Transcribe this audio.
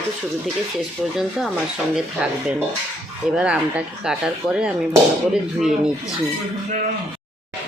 শুরু থেকে শেষ পর্যন্ত আমার সঙ্গে থাকবেন। এবার আমটাকে কাটার পরে আমি ভালো করে ধুয়ে নিচ্ছি।